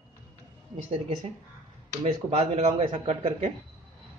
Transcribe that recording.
इस तरीके से। तो मैं इसको बाद में लगाऊंगा ऐसा कट करके।